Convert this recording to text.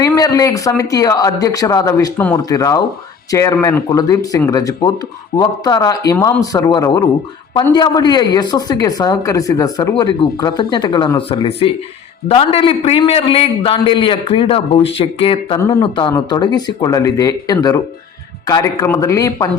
Premier league ಸಮಿತಿಯ ಅಧ್ಯಕ್ಷರಾದ Vishnumurthy Rao, chairman Kuldeep Singh Rajput, ವಕ್ತಾರ ಇಮಾಮ್ ಸರ್ವರ್ ಅವರು ಪಂದ್ಯಾವಳಿಯ ಯಶಸ್ಸಿಗೆ ಸಹಕರಿಸಿದ ಸರ್ವರಿಗೂ ಕೃತಜ್ಞತೆಗಳನ್ನು ಸಲ್ಲಿಸಿ, ದಾಂಡೇಲಿ ಪ್ರೀಮಿಯರ್ ಲೀಗ್ ದಾಂಡೇಲಿಯ ಕ್ರೀಡಾ ಭವಿಷ್ಯಕ್ಕೆ ತನ್ನನ್ನು ತಾನು ತೊಡಗಿಸಿಕೊಳ್ಳಲಿದೆ ಎಂದರು. ಕಾರ್ಯಕ್ರಮದಲ್ಲಿ.